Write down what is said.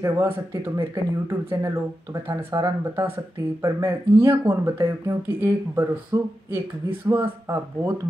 करवा सकती तो मेरे कन यूट्यूब चैनल हो तो मैं थाने सारा ने बता सकती, पर मैं इया कोन बतायो क्योंकि एक भरोसो, एक विश्वास आ बहुत।